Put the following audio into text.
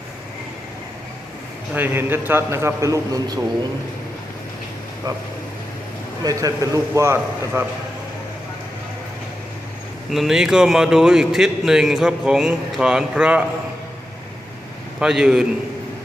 ให้เห็นชัดๆนะครับ เป็นรูปนูนสูง ครับ ไม่ใช่เป็นรูปวาดนะครับ นนี้ก็มาดูอีกทิศหนึ่งครับของฐานพระยืน